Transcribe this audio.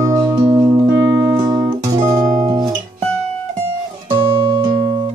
(no speech)